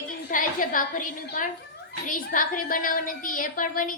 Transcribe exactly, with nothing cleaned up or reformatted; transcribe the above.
Packing થાય છે ભાખરીનું પણ. ત્રીસ ભાખરી બનાવવાની હતી, એ પણ બની.